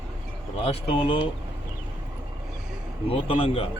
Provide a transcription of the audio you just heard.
రాష్ట్రంలో నూతనంగా.